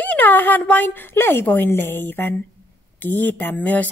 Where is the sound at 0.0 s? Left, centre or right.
Centre.